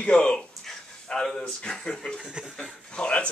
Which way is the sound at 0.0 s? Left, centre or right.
Left.